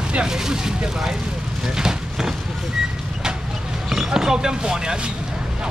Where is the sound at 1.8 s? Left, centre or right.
Centre.